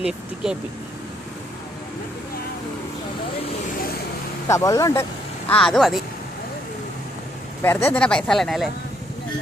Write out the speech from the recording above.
Lipstick ആയിപ്പോയി. സബോളുണ്ട്. ആ, അത് മതി. വെറുതെ എന്തിനാ പൈസ കളയണേ, അല്ലേ?